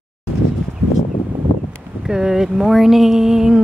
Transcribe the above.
Good morning.